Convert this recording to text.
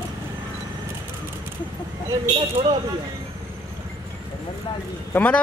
अरे मीना छोड़ो अभी। तमन्ना।